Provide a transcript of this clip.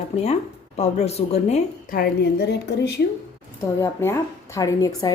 આપણે આ પાવડર સુગરને થાળીની અંદર એડ કરીશું. તો હવે આપણે આ થાળીની એક સાઈડ.